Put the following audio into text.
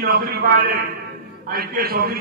नौकरी पा जाए, IPS officer.